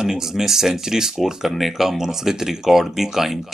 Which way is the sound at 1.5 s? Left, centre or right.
Centre.